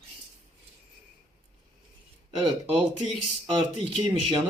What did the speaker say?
Evet, 6x artı 2'ymiş yanı.